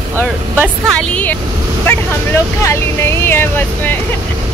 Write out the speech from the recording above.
और बस खाली है, बट हम लोग खाली नहीं है बस में।